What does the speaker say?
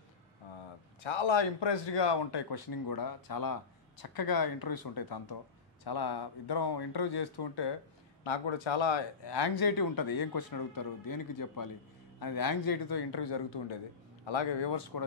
చాలా ఇంప్రెస్డ్గా ఉంటాయి క్వశ్చనింగ్ కూడా, చాలా చక్కగా ఇంటర్వ్యూస్ ఉంటాయి తనతో. చాలా ఇద్దరం ఇంటర్వ్యూ చేస్తూ ఉంటే నాకు కూడా చాలా యాంగ్జైటీ ఉంటుంది, ఏం క్వశ్చన్ అడుగుతారు, దేనికి చెప్పాలి అనేది యాంగ్జైటీతో ఇంటర్వ్యూ జరుగుతూ ఉండేది. అలాగే వ్యూవర్స్ కూడా.